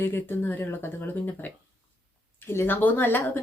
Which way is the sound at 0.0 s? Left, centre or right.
Left.